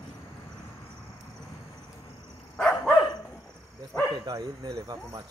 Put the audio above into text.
Desse pra pegar ele, né? Levar pro matinho.